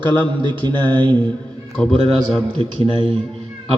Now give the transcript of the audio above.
কালাম দেখি নাই, কবরের আযাব দেখি নাই।